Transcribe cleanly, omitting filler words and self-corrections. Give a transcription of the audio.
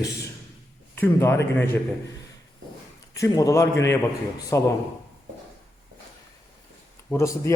Tüm daire güney cephe. Tüm odalar güneye bakıyor. Salon. Burası diğer.